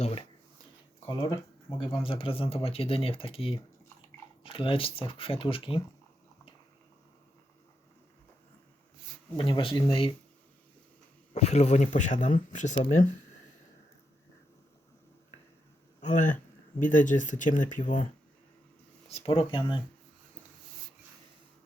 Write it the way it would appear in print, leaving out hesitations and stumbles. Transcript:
Dobry kolor mogę Wam zaprezentować jedynie w takiej szklaneczce w kwiatuszki, ponieważ innej chwilowo nie posiadam przy sobie. Ale widać, że jest to ciemne piwo, sporo piany.